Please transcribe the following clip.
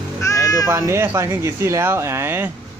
ไหนดูฟันนี้ฟันขึ้นกี่ซี่แล้วไหน